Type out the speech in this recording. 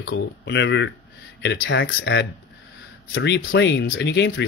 Whenever it attacks, add 3 plains, and you gain 3